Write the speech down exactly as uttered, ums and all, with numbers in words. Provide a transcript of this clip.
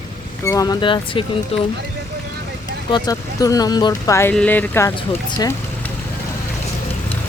তো আমাদের আজকে কিন্তু পঁচাত্তর নম্বর পাইলের কাজ হচ্ছে।